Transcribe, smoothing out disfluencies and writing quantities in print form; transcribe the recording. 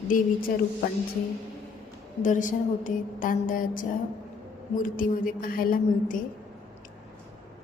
देवीच्या रूपांचे दर्शन होते, तांदळाच्या मूर्तीमध्ये पाहायला मिळते.